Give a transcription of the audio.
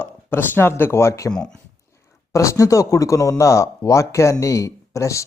ప్రశ్నార్థక వాక్యము. ప్రశ్నతో కూడుకుని ఉన్న వాక్యాన్ని.